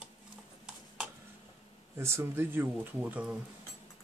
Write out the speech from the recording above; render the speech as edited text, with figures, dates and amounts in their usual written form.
SMD диод, вот он.